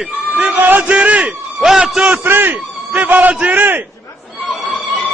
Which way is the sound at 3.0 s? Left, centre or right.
Right.